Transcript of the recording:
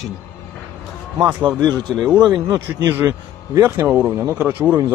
Масло в движителе уровень, ну, чуть ниже верхнего уровня, ну, короче, уровень.